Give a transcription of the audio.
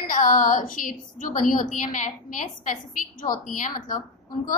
Shapes जो बनी होती हैं मैथ में स्पेसिफिक जो होती हैं, मतलब उनको।